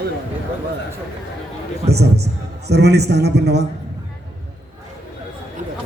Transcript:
बसा बसा, सर्वांनी स्थानापन्न व्हा.